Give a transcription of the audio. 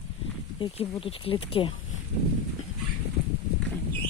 Які будуть клітки.